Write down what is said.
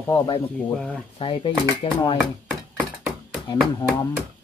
พอใบมะกรูด ใส่ไปอีกจักหน่อย ให้มันหอม